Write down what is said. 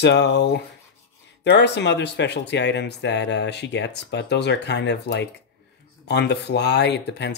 So there are some other specialty items that she gets, but those are kind of like on the fly. It depends.